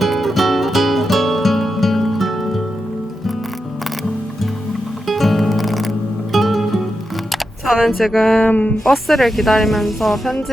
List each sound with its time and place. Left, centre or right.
0.0 s music: centre
5.0 s music: centre
7.9 s speech: centre
8.4 s speech: left
8.9 s speech: centre